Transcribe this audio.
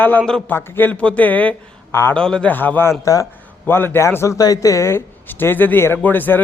వాళ్ళందరూ పక్కకి వెళ్ళిపోతే ఆడవాళ్ళదే హవా అంతా. వాళ్ళ డ్యాన్సులతో అయితే స్టేజ్ అది ఎరగొడేశారు.